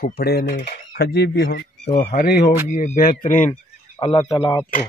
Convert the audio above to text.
फुफड़े ने खजी भी हो तो हरी होगी बेहतरीन। अल्लाह ताला आपको।